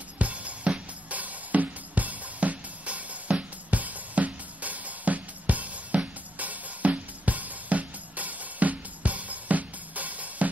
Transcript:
(no speech)